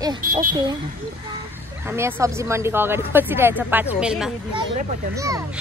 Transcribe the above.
ए okay, हामी यहाँ सब्जी मन्डीको अगाडि बसिरहेछ 5 माइलमा।